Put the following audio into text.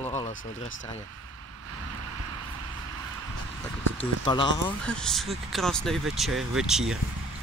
Ale jsem na druhé straně. Tak to tu vypadá, hezký krásný večer, večír.